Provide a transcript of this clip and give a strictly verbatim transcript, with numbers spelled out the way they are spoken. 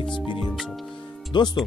Experience हो। दोस्तों।